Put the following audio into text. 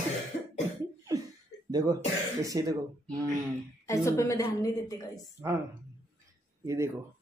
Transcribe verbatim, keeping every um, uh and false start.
देखो, कैसे देखो. हम्म. ऐसा पे मैं ध्यान नहीं देते गाइस. हाँ, ये देखो.